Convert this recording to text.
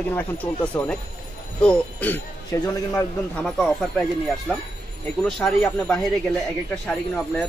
কিন্তু এখন চলতেছে অনেক, তো সেই জন্য কিন্তু একদম ধামাকা অফার প্রাইজে নিয়ে আসলাম। এগুলো শাড়ি আপনি বাইরে গেলে এক একটা শাড়ি কিন্তু আপনার